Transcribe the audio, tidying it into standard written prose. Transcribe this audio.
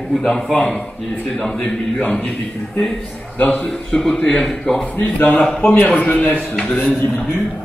Beaucoup d'enfants qui étaient dans des milieux en difficulté, dans ce côté conflit, dans la première jeunesse de l'individu,